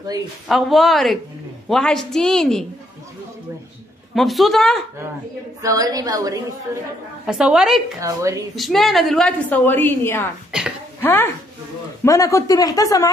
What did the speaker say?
كويس. أخبارك؟ وحشتيني. مبسوطة؟ صورني بقى، وريني الصورة. اصورك؟ وريني. مش معنى دلوقتي صوريني يعني. ها؟ ما أنا كنت محتاسه.